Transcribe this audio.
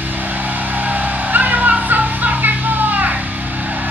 Do you want some fucking more?